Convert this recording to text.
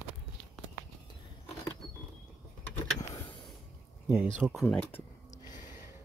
Yeah, it's all connected.